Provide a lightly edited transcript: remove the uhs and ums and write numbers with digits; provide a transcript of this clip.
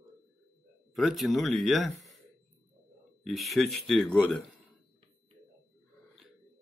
Протяну ли я еще 4 года?